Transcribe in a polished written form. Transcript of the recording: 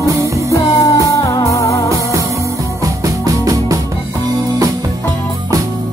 Cinta.